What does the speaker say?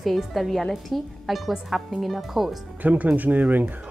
Face the reality, like what's happening in a course. Chemical engineering